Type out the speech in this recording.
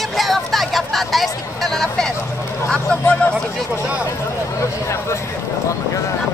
Λέω αυτά για αυτά τα έσχη που θέλω να φέρω. Από τον Κολοσσί.